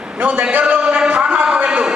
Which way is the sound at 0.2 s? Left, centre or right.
Right.